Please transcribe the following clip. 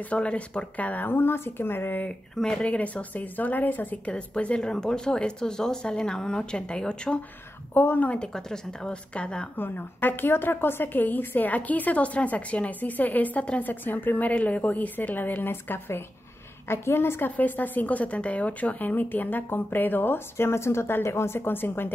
Dólares por cada uno, así que me regresó $6, así que después del reembolso estos dos salen a 1.88 o 94 centavos cada uno. Aquí otra cosa que hice, aquí hice dos transacciones, hice esta transacción primero y luego hice la del Nescafé. Aquí el Nescafé está 5.78 en mi tienda, compré dos, se me hace un total de 11.50.